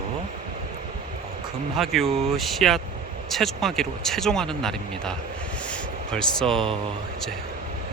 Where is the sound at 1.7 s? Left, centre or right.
Centre.